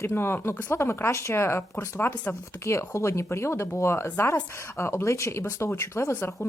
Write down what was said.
Потрібно, ну, кислотами краще користуватися в такі холодні періоди, бо зараз обличчя і без того чутливе за рахунок.